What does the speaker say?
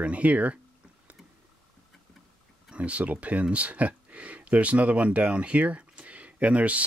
And here. These little pins. There's another one down here, and there's